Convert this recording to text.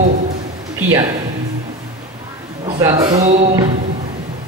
Pia. Satu.